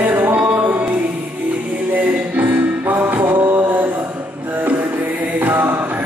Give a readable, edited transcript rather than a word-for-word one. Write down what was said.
வீதியிலே போல வந்தவனே.